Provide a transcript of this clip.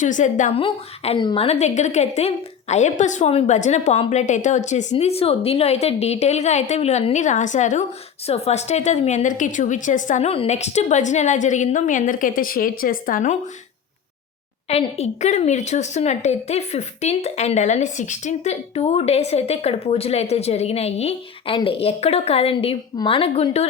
చూసేద్దాము. అండ్ మన దగ్గరికి అయితే అయ్యప్ప స్వామి భజన పాంప్లెట్ అయితే వచ్చేసింది. సో దీనిలో అయితే డీటెయిల్గా అయితే వీళ్ళు అన్నీ రాశారు. సో ఫస్ట్ అయితే అది మీ అందరికీ చూపించేస్తాను. నెక్స్ట్ భజన ఎలా జరిగిందో మీ అందరికీ అయితే షేర్ చేస్తాను. అండ్ ఇక్కడ మీరు చూస్తున్నట్టయితే 15th and అలానే 16th 2 days అయితే ఇక్కడ పూజలు అయితే జరిగినాయి. అండ్ ఎక్కడో కాదండి, మన గుంటూరు.